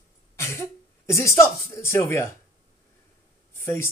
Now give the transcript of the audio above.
Is it stopped, Sylvia? Face.